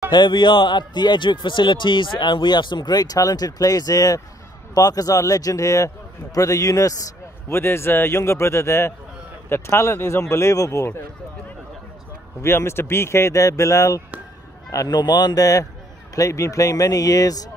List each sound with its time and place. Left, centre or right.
0.1 s speech: left
7.4 s a man's voice: left
12.4 s speech: left
14.9 s a man's voice: left